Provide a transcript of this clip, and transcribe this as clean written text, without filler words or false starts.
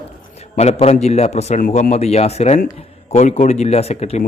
മലപ്പുറം ജില്ലാ പ്രസിഡന്റ് മുഹമ്മദ് യാസിറൻ, കോഴിക്കോട് ജില്ലാ സെക്രട്ടറി.